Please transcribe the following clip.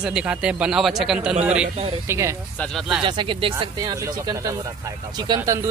से दिखाते हैं बना हुआ चिकन तंदूरी, ठीक है। सच बतला। तो जैसा कि देख सकते हैं यहाँ पे चिकन तंदूरी।